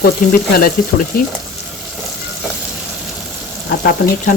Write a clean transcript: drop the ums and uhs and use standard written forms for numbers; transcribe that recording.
कोथिंबीर घालायची थोडीशी. आता आपण हे छान.